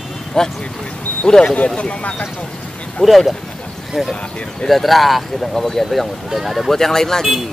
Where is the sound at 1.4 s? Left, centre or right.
Left.